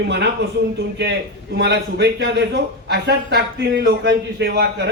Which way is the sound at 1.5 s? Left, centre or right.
Right.